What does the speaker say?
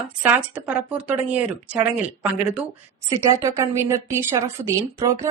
സാജിദ് പറപ്പൂർ തുടങ്ങിയവരും ചടങ്ങിൽ പങ്കെടുത്തു. സിറ്റാറ്റോ convener T Sharafuddin, programme.